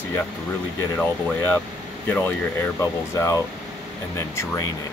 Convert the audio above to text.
So you have to really get it all the way up, get all your air bubbles out, and then drain it.